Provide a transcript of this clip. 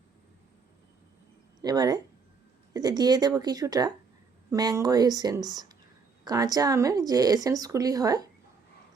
এবারে এতে দিয়ে দেবো কিছুটা ম্যাঙ্গো এসেন্স, কাঁচা আমের যে এসেন্সগুলি হয়।